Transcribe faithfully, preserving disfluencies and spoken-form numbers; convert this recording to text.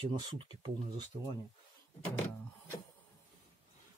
На сутки полное застывание.